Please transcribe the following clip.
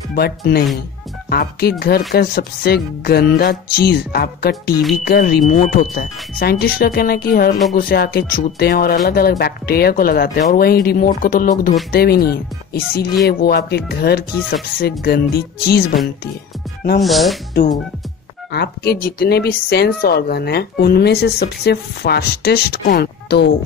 But नहीं, आपके घर का सबसे गंदा चीज आपका टीवी का रिमोट होता है। साइंटिस्ट का कहना है कि हर लोग उसे आके छूते हैं और अलग अलग बैक्टीरिया को लगाते हैं, और वहीं रिमोट को तो लोग धोते भी नहीं है, इसीलिए वो आपके घर की सबसे गंदी चीज बनती है। नंबर 2, आपके जितने भी सेंस ऑर्गन हैं उनमें से सबसे फास्टेस्ट कौन? तो